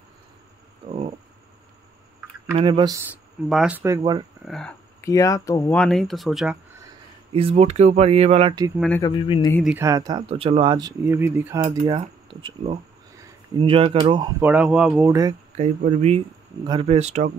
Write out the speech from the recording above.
तो मैंने बस बायस को एक बार किया तो हुआ नहीं, तो सोचा इस बोर्ड के ऊपर ये वाला ट्रिक मैंने कभी भी नहीं दिखाया था, तो चलो आज ये भी दिखा दिया। तो चलो एंजॉय करो, पड़ा हुआ बोर्ड है, कहीं पर भी घर पे स्टॉक।